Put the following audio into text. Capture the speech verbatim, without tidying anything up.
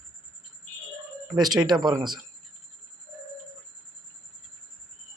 அப்படியே ஸ்ட்ரைட்டாக பாருங்கள் சார்.